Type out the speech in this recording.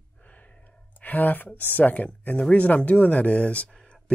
Half second. And the reason I'm doing that is